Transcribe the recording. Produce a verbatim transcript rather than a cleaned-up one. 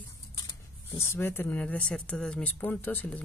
Entonces voy a terminar de hacer todos mis puntos y les